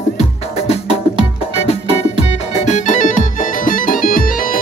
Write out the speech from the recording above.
(no speech)